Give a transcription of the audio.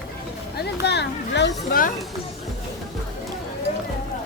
Ano ba? Blouse ba?